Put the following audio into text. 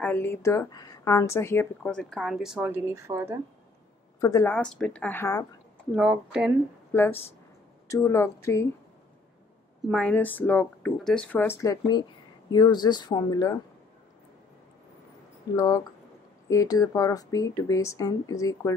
I'll leave the answer here because it can't be solved any further. For the last bit, I have log 10 plus 2 log 3 minus log 2. This first, let me use this formula, log a to the power of b to base n is equal